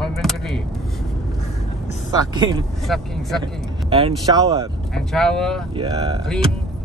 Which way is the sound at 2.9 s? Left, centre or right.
Centre.